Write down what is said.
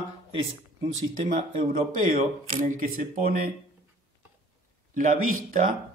Es un sistema europeo en el que se pone la vista.